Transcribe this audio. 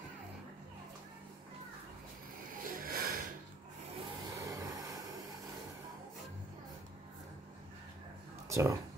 So.